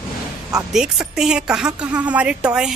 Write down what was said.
आप देख सकते हैं कहाँ कहाँ हमारे टॉय।